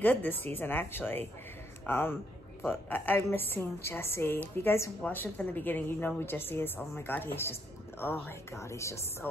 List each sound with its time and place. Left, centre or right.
0.0 s a woman's voice: left
3.2 s a woman's voice: left
5.1 s a woman's voice: left
9.2 s a woman's voice: left